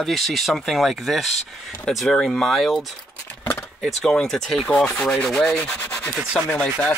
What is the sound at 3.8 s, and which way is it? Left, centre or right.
Speech, centre.